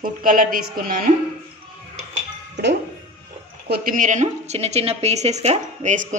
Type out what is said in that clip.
Food colour తీసుకున్నాను. ఇప్పుడు కొత్తిమీరను చిన్న చిన్న పీసెస్గా వేసుకుందాం.